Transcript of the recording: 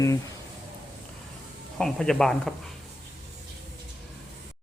ห้องพยาบาลครับ